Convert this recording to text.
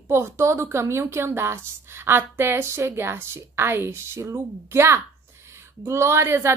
Por todo o caminho que andastes, até chegaste a este lugar. Glórias a